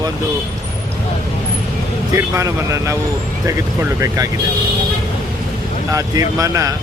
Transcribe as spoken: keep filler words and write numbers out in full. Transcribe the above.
ಒಂದು ತೀರ್ಮಾನವನ್ನು ನಾವು ತೆಗೆದುಕೊಳ್ಳಬೇಕಾಗಿದೆ. ಆ ತೀರ್ಮಾನ.